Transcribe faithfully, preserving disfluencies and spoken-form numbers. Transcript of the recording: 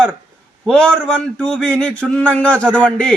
Four one two బిని క్షుణ్ణంగా చదవండి.